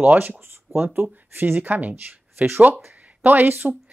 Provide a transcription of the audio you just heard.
Quanto fisicamente. Fechou? Então é isso.